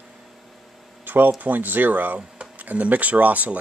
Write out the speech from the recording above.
12.0, and the mixer oscillates.